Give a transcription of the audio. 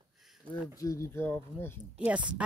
We have GDPR permission. Yes.